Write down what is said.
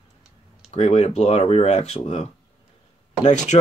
Great way to blow out a rear axle, though. Next truck.